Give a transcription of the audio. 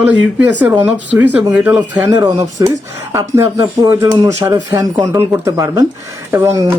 হলো ইউপিএস এর on off switch এবং এটা হলো ফ্যানের on off switch. আপনি আপনার প্রয়োজন অনুসারে ফ্যান কন্ট্রোল করতে পারবেন এবং